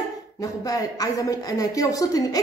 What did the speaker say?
ناخد بقى، عايزه أنا كده وصلت ان.